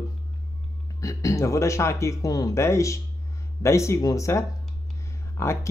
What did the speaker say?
Eu vou deixar aqui com 10 segundos, certo? Aqui.